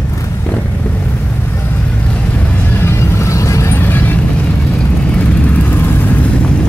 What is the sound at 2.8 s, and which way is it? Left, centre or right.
Vehicle, left.